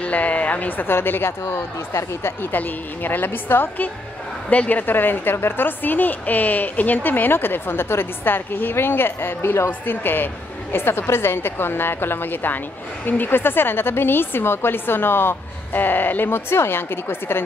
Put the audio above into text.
Dell'amministratore delegato di Starkey Italy Mirella Bistocchi, del direttore vendite Roberto Rossini e niente meno che del fondatore di Starkey Hearing Bill Austin, che è stato presente con la moglie Tani. Quindi questa sera è andata benissimo. Quali sono le emozioni anche di questi 30